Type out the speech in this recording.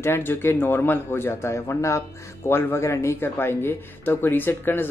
Internet जो कि normal हो जाता है, वरना आप कॉल वगैरह नहीं कर पाएंगे। तो आपको रीसेट करना।